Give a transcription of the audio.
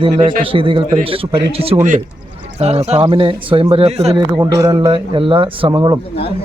രീതിയിലുള്ള കൃഷി രീതികൾ പരീക്ഷിച്ചുകൊണ്ട് ഫാമിനെ സ്വയം പര്യാപ്തതയിലേക്ക് കൊണ്ടുവരാനുള്ള എല്ലാ ശ്രമങ്ങളും.